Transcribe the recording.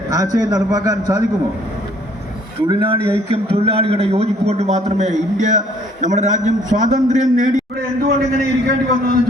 ആശയം നടപ്പാക്കാൻ സാധിക്കുമോ? തൊഴിലാളി ഐക്യം, തൊഴിലാളികളുടെ യോജിപ്പ് കൊണ്ട് മാത്രമേ ഇന്ത്യ, നമ്മുടെ രാജ്യം സ്വാതന്ത്ര്യം നേടി. ഇവിടെ എന്തുകൊണ്ട് ഇങ്ങനെ ഇരിക്കേണ്ടി വന്നു എന്ന്.